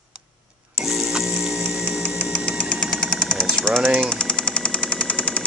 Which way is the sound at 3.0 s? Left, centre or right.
Centre.